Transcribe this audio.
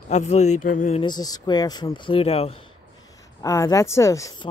Of the Libra moon is a square from Pluto. That's a